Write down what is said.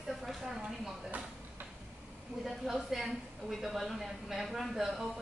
The first harmonic model with the closed end with the balloon membrane, the open